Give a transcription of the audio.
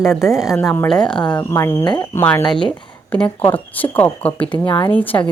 നല്ലത് നമ്മൾ മണ്ണ്, മണൽ, പിന്നെ കുറച്ച് കോക്കോപ്പിറ്റ്. ഞാൻ ഈ ചകിരി